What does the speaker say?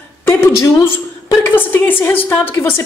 tempo de uso, para que você tenha esse resultado que você